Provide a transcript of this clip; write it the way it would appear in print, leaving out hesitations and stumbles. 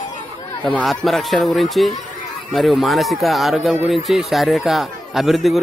తమ ఆత్మరక్షణ గురించి మరియు మానసిక ఆరోగ్యం గురించి, శారీరక అభివృద్ధి గురించి.